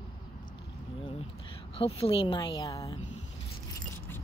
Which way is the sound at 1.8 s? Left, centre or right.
Left.